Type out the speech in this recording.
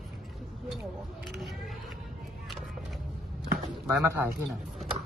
ไว้มาถ่ายพี่หน่อย